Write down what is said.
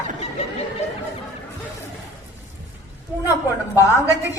உனக்கு ஒன்றும் வாங்கறதுக்கு.